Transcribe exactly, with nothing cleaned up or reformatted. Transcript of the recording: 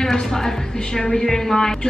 I just thought I'd quickly show you doing my.